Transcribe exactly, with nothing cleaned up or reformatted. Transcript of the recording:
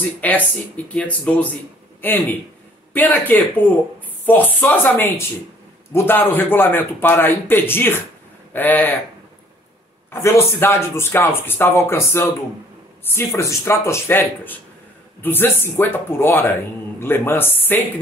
S e quinhentos e doze M. Pena que, por forçosamente mudar o regulamento para impedir é, a velocidade dos carros que estavam alcançando cifras estratosféricas, duzentos e cinquenta por hora em Le Mans, sem